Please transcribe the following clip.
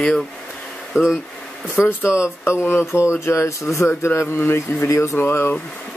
First off, I want to apologize for the fact that I haven't been making videos in a while.